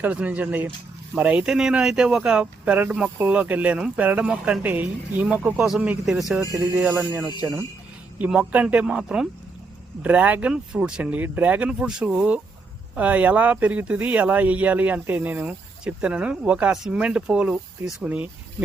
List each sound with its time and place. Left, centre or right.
0.0 s speech: centre